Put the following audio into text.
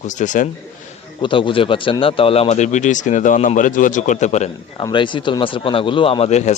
খুঁজতেছেন, কোথাও খুঁজে পাচ্ছেন না, তাহলে আমাদের ভিডিও স্ক্রিনে দেওয়া নাম্বারে যোগাযোগ করতে পারেন। আমরা এই চিতল মাছের পোনাগুলো আমাদের।